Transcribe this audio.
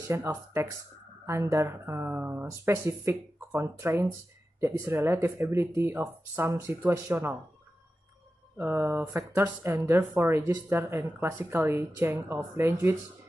Of text under specific constraints, that is relative ability of some situational factors and therefore register and classically change of language.